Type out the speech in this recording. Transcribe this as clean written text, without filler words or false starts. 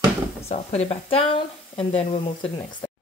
So I'll put it back down and then we'll move to the next step.